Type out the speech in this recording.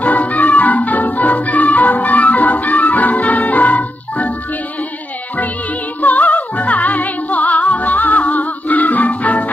蝶蜜蜂开花忙。